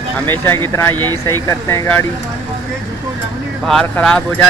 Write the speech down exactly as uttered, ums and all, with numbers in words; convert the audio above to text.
हमेशा की तरह यही सही करते हैं गाड़ी, बाहर ख़राब हो जाए।